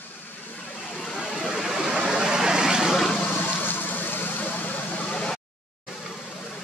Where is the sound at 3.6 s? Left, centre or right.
Left.